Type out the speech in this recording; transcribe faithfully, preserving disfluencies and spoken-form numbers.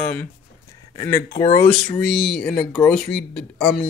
Um, in the grocery, in the grocery, I mean.